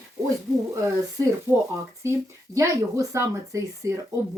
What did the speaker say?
Ось був сир по акції. Я його саме цей сир.